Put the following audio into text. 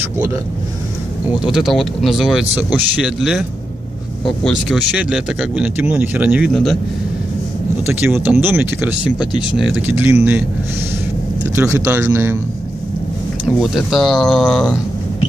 Шкода. Вот это вот называется Osiedle. По-польски Osiedle. Это как бы темно, ни хера не видно, да? Вот такие вот там домики, как раз симпатичные, такие длинные, трехэтажные. Вот, это.